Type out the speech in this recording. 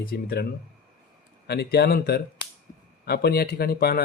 मित्रांनो. आणि त्यानंतर आपण या ठिकाणी पाहणार.